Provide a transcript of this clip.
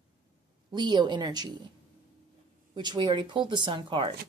Leo energy, which we already pulled the Sun card.